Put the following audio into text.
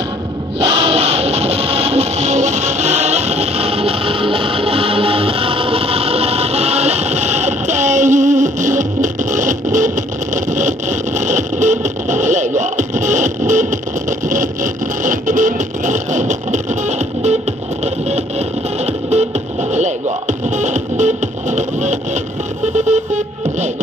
I dare you. Lego. Lego.